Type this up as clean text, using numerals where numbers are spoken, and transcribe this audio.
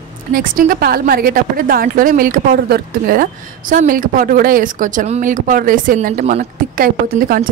Next ఇంకా పాలు మరిగేటప్పుడే దాంట్లోనే మిల్క్ పౌడర్ దొరుకుతుంది కదా, సో ఆ మిల్క్ పౌడర్ కూడా వేసుకోవచ్చు. మిల్క్ పౌడర్ వేస్తే ఏంటంటే మనకు థిక్ అయిపోతుంది.